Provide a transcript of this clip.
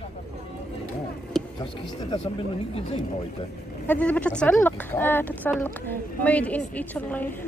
Das Kiste, das haben wir noch nie gesehen heute. هذه دابا تتعلق، تتعلق، made in Italy.